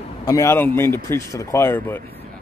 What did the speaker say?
I mean, I don't mean to preach to the choir, but.